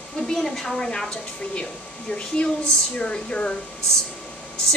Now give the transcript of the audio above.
Would be an empowering object for you. Your heels, your